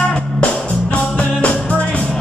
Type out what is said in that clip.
Nothing is free.